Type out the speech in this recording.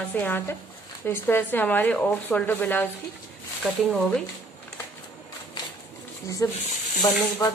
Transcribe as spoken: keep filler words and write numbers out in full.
से यहाँ तक। तो इस तरह से हमारे off shoulder blouse की कटिंग हो गई, जिसे बनने के बाद।